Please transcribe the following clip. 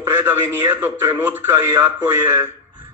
Predali ni jednog trenutka, iako je